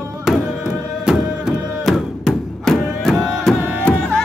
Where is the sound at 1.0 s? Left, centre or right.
Centre.